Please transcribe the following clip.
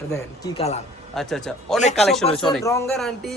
দেখেন কি কালার। আচ্ছা আচ্ছা, অনেক কালেকশন রয়েছে, অনেক। রং গ্যারান্টি।